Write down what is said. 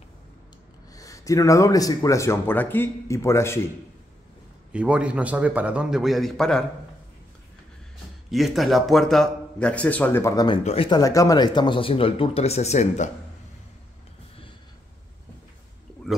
Tiene una doble circulación por aquí y por allí. Y Boris no sabe para dónde voy a disparar. Y esta es la puerta de acceso al departamento. Esta es la cámara y estamos haciendo el tour 360. Los